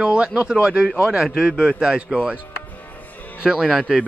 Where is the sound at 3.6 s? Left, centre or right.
Centre.